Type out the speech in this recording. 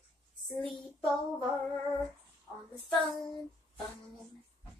Sleepover on the phone, phone.